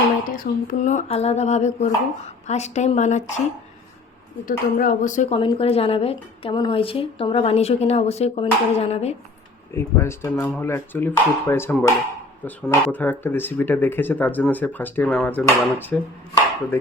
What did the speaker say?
সেমাইটা সম্পূর্ণ আলাদাভাবে করব, ফার্স্ট টাইম বানাচ্ছি। তো তোমরা অবশ্যই কমেন্ট করে জানাবে কেমন হয়েছে, তোমরা বানিয়েছো কিনা অবশ্যই কমেন্ট করে জানাবে। এই পায়েসটার নাম হলো অ্যাকচুয়ালি ফ্রুট পায়েসাম বলে। তো সোনা কোথাও একটা রেসিপিটা দেখেছে, তার জন্য সে ফার্স্ট টাইম আমার জন্য বানাচ্ছে। তো।